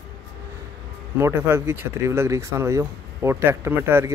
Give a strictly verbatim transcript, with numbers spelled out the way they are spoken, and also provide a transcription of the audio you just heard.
मोटे पाइप की छतरी भी लग रही किसान भाइयों। और ट्रैक्टर में टायर की।